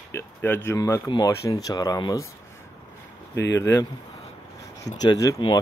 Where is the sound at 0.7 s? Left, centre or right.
Left.